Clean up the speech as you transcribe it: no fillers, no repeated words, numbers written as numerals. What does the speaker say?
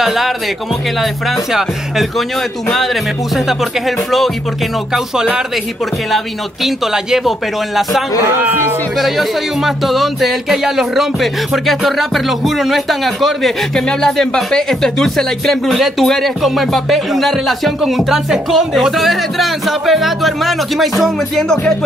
Alarde, como que la de Francia, el coño de tu madre. Me puse esta porque es el flow y porque no causo alardes y porque la vino tinto la llevo, pero en la sangre. Sí, pero yo soy un mastodonte, el que ya los rompe, porque estos rappers, lo juro, no están acorde. Que me hablas de Mbappé, esto es dulce like crème brûlée. Tú eres como Mbappé, una relación con un trans se esconde. Otra vez de trans, pega a tu hermano, aquí Maison, me entiendo que tú